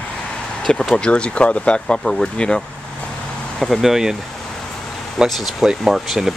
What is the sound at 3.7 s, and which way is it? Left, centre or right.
Speech, centre.